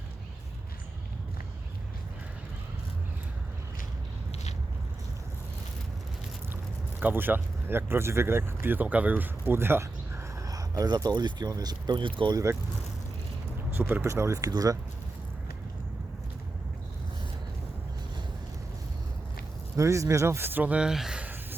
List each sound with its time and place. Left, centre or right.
7.0 s speech: right
10.3 s speech: right
12.3 s speech: right
13.7 s speech: right
14.1 s speech: right
19.7 s speech: right
20.7 s speech: centre